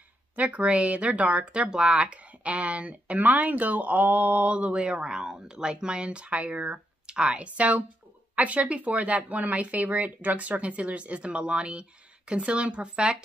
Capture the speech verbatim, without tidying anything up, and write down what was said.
They're gray, they're dark, they're black, and, and mine go all the way around, like my entire eye. So I've shared before that one of my favorite drugstore concealers is the Milani Conceal and Perfect.